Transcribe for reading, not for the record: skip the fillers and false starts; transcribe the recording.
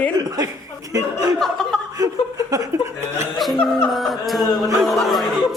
ฉันมา เออมันต้องอร่อยดิ